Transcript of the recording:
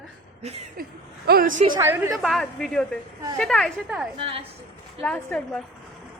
ও সায়নী তো বাদ ভিডিওতে। সেটাই সেটাই, লাস্ট একবার।